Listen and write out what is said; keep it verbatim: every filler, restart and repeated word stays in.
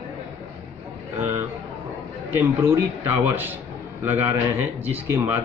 Temporary towers लगा रहे हैं, जिसके माध्यम।